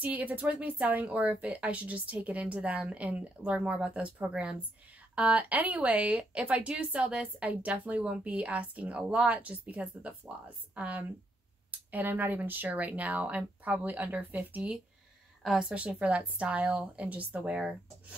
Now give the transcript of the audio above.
See if it's worth me selling or if I should just take it into them and learn more about those programs. Anyway, if I do sell this, I definitely won't be asking a lot just because of the flaws. And I'm not even sure right now. I'm probably under 50, especially for that style and just the wear.